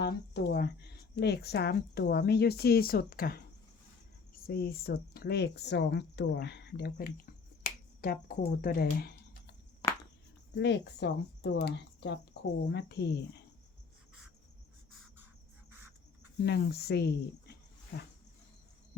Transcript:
ามตัว เลขสามตัวมีอยู่สี่สุดค่ะ สี่สุดเลขสองตัว เดี๋ยวเพิ่น จับคู่ตัวใด เลขสองตัวจับคู่มาที่14ค่ะ